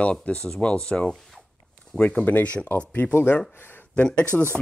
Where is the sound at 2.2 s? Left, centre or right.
Left.